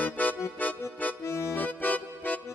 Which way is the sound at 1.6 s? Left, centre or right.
Left.